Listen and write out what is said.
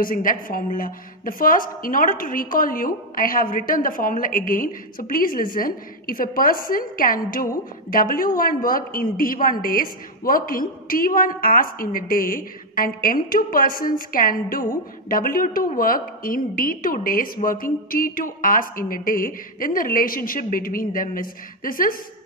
Using that formula. The first, in order to recall you, I have written the formula again. So please listen. If a person can do W1 work in D1 days, working T1 hours in a day, and M2 persons can do W2 work in D2 days, working T2 hours in a day, then the relationship between them is, this is